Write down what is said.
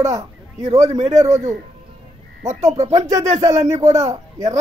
కూడా ఈరోజు మేడే రోజు మొత్తం ప్రపంచ దేశాలన్నీ కూడా ఎర్ర.